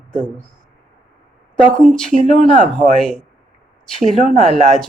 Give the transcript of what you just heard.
তখন ছিল না ভয়, ছিল না লাজ।